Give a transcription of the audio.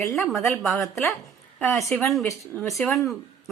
முதல் பாகத்தில் சிவன்.